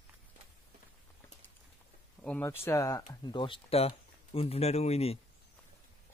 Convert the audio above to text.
अमा फिसा 10था उन्दुना दङ। इनि।